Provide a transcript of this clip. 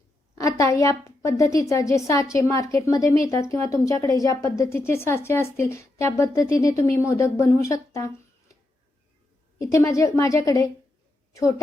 आता या पद्धतीचा जे साचे मार्केटमध्ये मिळतात किंवा तुमच्याकडे ज्या पद्धतीचे साचे असतील त्या पद्धतीने तुम्ही मोदक बनवू शकता. इथे माझ्याकडे छोटा